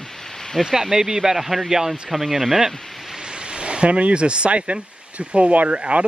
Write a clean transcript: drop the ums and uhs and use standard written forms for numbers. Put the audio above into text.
And it's got maybe about 100 gallons coming in a minute. And I'm going to use a siphon to pull water out of